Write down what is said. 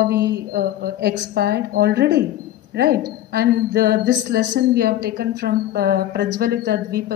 We expired already, right? And this lesson we have taken from Prajwalita Dvipa